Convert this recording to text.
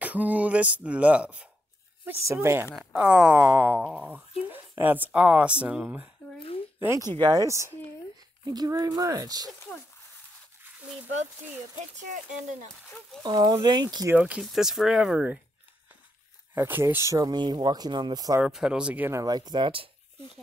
Coolest love. Savannah. Oh, that's awesome. Thank you, guys. Thank you very much. We both drew you a picture and a note. Oh, thank you. I'll keep this forever. Okay, show me walking on the flower petals again. I like that. Okay.